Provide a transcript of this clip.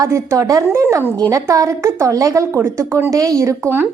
அது தொடர்ந்து நம் இனத்தாருக்கு தொல்லைகள் கொடுத்து கொண்டே இருக்கும்.